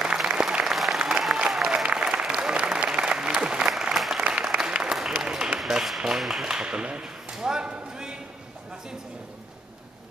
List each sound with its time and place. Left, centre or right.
0.2 s applause: centre
4.2 s applause: centre
5.6 s speech: centre